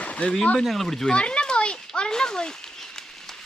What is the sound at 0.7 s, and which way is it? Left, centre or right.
Speech, centre.